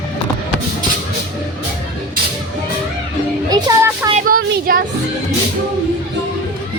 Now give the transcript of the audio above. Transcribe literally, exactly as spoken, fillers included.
İnşallah kaybolmayacağız.